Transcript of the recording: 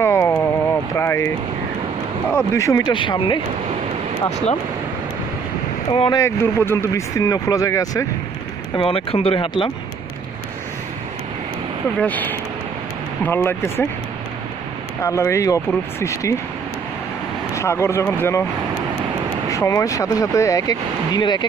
প্রায় 200 মিটার সামনে আসলাম এবং অনেক দূর পর্যন্ত বিস্তীর্ণ খোলা জায়গা আছে। আমি অনেকক্ষণ ধরে হাঁটলাম, তো বেশ ভালো লাগতেছে। আল্লাহর এই অপরূপ সৃষ্টি, সাগর যখন যেন সময়ের সাথে সাথে এক এক দিনের এক এক।